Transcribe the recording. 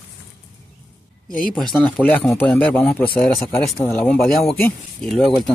Y ahí pues están las poleas, como pueden ver. Vamos a proceder a sacar esto de la bomba de agua aquí. Y luego el